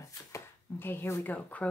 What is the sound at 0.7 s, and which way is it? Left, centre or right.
Speech, left.